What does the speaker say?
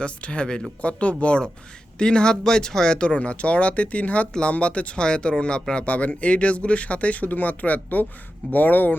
Just have a look, কত বড়, 3 হাত বাই 6 হাতের ওড়না, চওড়াতে 3 হাত, লম্বাতে 6 হাতের ওড়না আপনারা পাবেন। এই ড্রেসগুলির সাথেই শুধুমাত্র এত বড়।